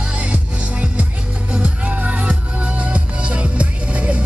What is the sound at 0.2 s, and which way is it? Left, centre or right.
Music, right.